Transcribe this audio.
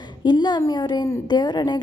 ಇಲ್ಲ ಅಮ್ಮಿ ಅವರೇ, ದೇವರಣೆ.